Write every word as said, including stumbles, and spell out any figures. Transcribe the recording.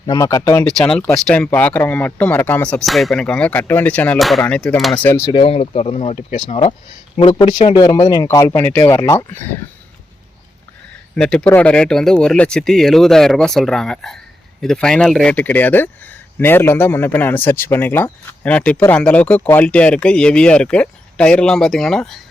நம்ம Kattavandi channel first time பார்க்குறவங்க மட்டும் மறக்காமல் சப்ஸ்கிரைப் பண்ணிக்கோங்க. கட்டவண்டி சேனலில் போகிற அனைத்து விதமான சேல்ஸ் வீடியோ உங்களுக்கு தொடர்ந்து நோட்டிஃபிகேஷன் வரும். உங்களுக்கு பிடிச்ச வண்டி வரும்போது நீங்கள் கால் பண்ணிகிட்டே வரலாம். இந்த டிப்பரோட ரேட் வந்து ஒரு லட்சத்தி எழுபதாயிரம் ரூபாய் சொல்கிறாங்க. இது ஃபைனல் ரேட்டு கிடையாது. நேரில் வந்தால் முன்ன பின்ன அனுசரித்து பண்ணிக்கலாம். ஏன்னா டிப்பர் அந்தளவுக்கு குவாலிட்டியாக இருக்குது, ஹெவியாக இருக்குது. டயர்லாம் பார்த்தீங்கன்னா.